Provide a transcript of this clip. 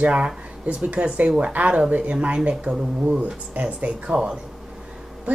Jar is because they were out of it in my neck of the woods, as they call it.